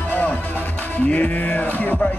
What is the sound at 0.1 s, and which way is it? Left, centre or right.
Music, left.